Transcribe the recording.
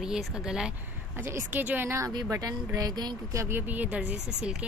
ये इसका गला है। अच्छा, इसके जो है ना अभी बटन रह गए हैं क्योंकि अभी अभी ये दर्जी से सिल के।